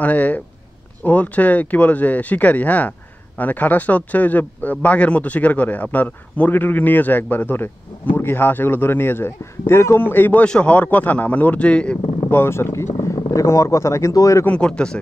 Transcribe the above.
মানে ও হচ্ছে কি বলে যে শিকারি, হ্যাঁ, মানে খাটাসটা হচ্ছে ওই যে বাঘের মতো শিকার করে, আপনার মুরগি টুরগি নিয়ে যায় একবারে ধরে, মুরগি হাঁস এগুলো ধরে নিয়ে যায়। তো এরকম এই বয়সে হওয়ার কথা না, মানে ওর যে বয়স আর কি, এরকম হওয়ার কথা না, কিন্তু ও এরকম করতেছে।